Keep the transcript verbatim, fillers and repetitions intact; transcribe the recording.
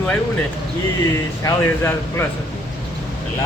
આવ્યું ને એ ચાલીસ હજાર પ્લસ હતું. એટલે.